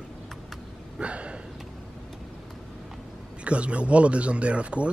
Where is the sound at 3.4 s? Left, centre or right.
Right.